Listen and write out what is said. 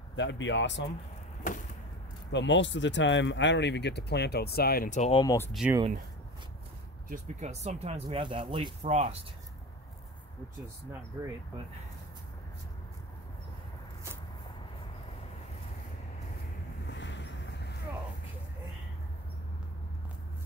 That would be awesome. But most of the time, I don't even get to plant outside until almost June, just because sometimes we have that late frost, which is not great, but okay.